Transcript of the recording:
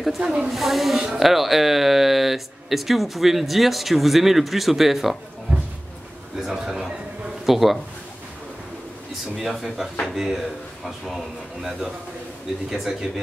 Côté. Alors, est-ce que vous pouvez me dire ce que vous aimez le plus au PFA? Les entraînements. Pourquoi? Ils sont bien faits par Kébé, franchement, on adore. Dédicace à Kébé.